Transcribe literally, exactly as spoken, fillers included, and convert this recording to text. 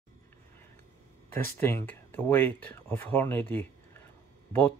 Testing the weight of Hornady both.